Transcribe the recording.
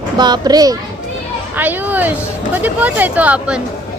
बापरे आयुष, कधी पोहोचायचो आपण?